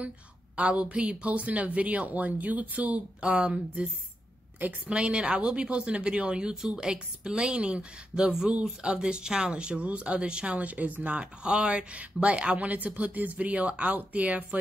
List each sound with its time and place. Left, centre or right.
0.6 s speech: right